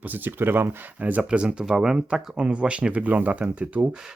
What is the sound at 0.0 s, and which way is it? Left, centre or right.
Speech, right.